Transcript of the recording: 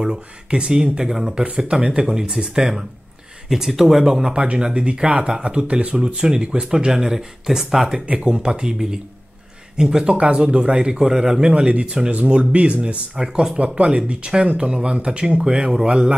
Che si integrano perfettamente con il sistema. Il sito web ha una pagina dedicata a tutte le soluzioni di questo genere testate e compatibili. In questo caso dovrai ricorrere almeno all'edizione Small Business al costo attuale di 195 euro all'anno.